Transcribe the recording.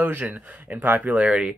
In popularity.